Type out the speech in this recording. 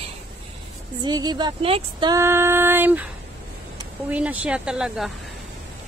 Ziggy back next time. Uwi na siya talaga.